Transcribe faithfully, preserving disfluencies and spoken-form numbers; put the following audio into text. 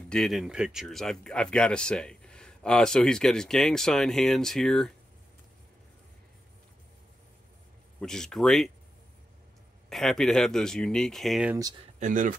Did in pictures, I've, I've got to say. Uh, so he's got his gang sign hands here, which is great. Happy to have those unique hands. And then, of